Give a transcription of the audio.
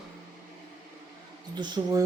З душовою.